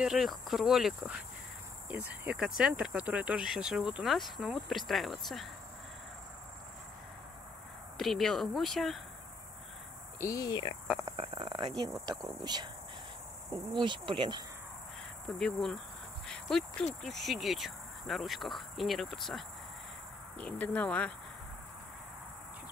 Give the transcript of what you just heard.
Серых кроликов из экоцентра, которые тоже сейчас живут у нас, но вот пристраиваться. Три белых гуся и один вот такой гусь. Гусь, блин, побегун. Ой, тут сидеть на ручках и не рыпаться. Я не догнала.